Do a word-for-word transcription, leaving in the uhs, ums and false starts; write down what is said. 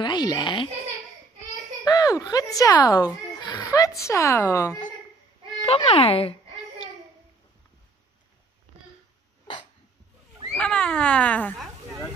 Dweilen, hè? Oh, goed zo. Goed zo. Kom maar. Mama.